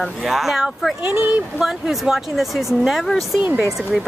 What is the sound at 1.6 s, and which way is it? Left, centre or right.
Speech, centre.